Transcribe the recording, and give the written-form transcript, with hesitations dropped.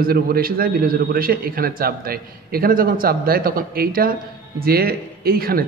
উপরে এসে যায়, বিলোজের উপরে এসে এখানে চাপ দেয়। এখানে যখন চাপ দেয় তখন এইটা যে এইখানে